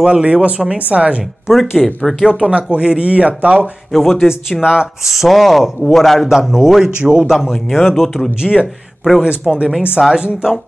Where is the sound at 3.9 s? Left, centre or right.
Centre.